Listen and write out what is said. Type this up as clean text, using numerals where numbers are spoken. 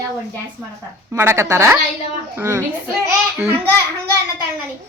ಒಂದ್ ಡ್ಯಾನ್ಸ್ ಮಾಡತ್ತಾರ. ಮಾಡಕತ್ತಾರ. ಹಂಗ ಹಂಗ ಅನ್ನತ್ತಾಳ ನನಗೆ.